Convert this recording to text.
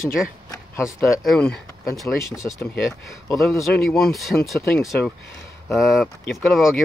Passenger has their own ventilation system here, although there's only one center thing, so you've got to argue.